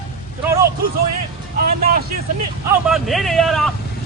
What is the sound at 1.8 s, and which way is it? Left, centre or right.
Speech, right.